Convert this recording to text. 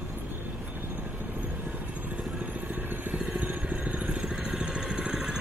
(no speech)